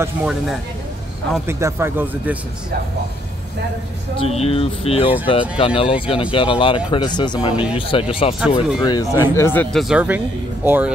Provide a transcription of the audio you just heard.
Much more than that. I don't think that fight goes the distance. Do you feel that Canelo's going to get a lot of criticism? I mean, you said yourself 2 or 3. And is it deserving, or